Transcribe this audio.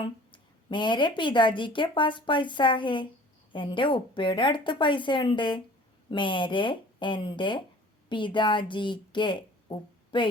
മേരെ പിതാജി K pass പൈസ ഹേ. എന്റെ ഉപ്പയുടെ അടുത്ത് പൈസയുണ്ട്. മേരെ എന്റെ, പിതാജി കെ.